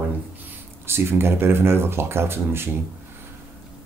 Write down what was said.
And see if we can get a bit of an overclock out of the machine.